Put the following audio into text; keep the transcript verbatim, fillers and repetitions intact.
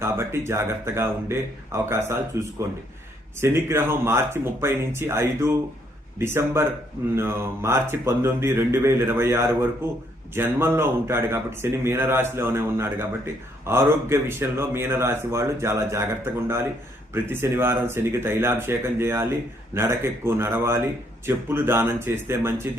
కాబట్టి జాగ్రత్తగా ఉండే అవకాశాలు చూసుకోండి. శనిగ్రహం మార్చి ముప్పై నుంచి ఐదు డిసెంబర్ మార్చి పంతొమ్మిది రెండు వేల ఇరవై ఆరు వరకు జన్మంలో ఉంటాడు కాబట్టి, శని మీనరాశిలోనే ఉన్నాడు కాబట్టి ఆరోగ్య విషయంలో మీనరాశి వాళ్ళు చాలా జాగ్రత్తగా ఉండాలి. ప్రతి శనివారం శనికి తైలాభిషేకం చేయాలి, నడకెక్కువ నడవాలి, చెప్పులు దానం చేస్తే మంచిది.